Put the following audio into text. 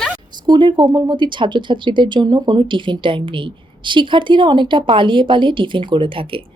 স্কুলের কোমলমতি ছাত্রছাত্রীদের জন্য কোনো টিফিন টাইম নেই। শিক্ষার্থীরা অনেকটা পালিয়ে পালিয়ে টিফিন করে থাকে।